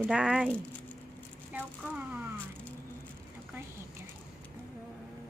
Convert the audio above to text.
ได้ แล้วก็เห็ดด้วย